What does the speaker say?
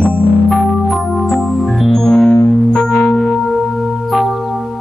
(no speech)